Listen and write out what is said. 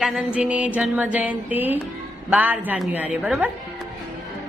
વિવેકાનંદજીની જન્મ જયંતિ 12 જાન્યુઆરી, બરોબર?